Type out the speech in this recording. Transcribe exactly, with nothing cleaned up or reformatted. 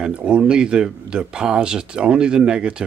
And only the, the positive, only the negative.